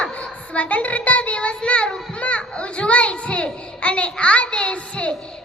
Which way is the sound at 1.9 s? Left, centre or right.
Left.